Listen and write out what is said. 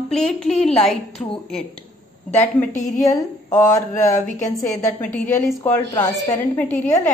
Completely light through it. That material, or we can say that material is called transparent material.